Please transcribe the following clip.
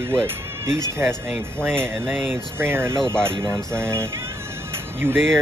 What, these cats ain't playing and they ain't sparing nobody, you know what I'm saying? You there?